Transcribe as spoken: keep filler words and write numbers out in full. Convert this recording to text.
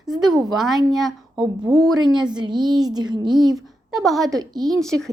Здивування, обурення, злість, гнів та багато інших.